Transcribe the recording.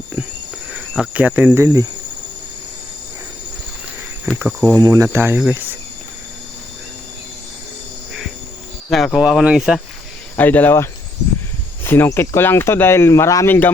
Akyatin din eh. Ay, kukuha muna tayo, guys. Nakakuha ko ng isa. Ay, dalawa. Sinungkit ko lang to dahil maraming.